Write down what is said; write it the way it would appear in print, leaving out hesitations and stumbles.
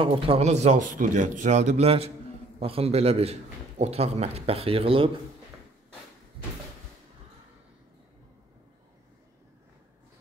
Otağını zal studiya düzəldiblər. Baxın, belə bir otaq mətbəx yığılıb.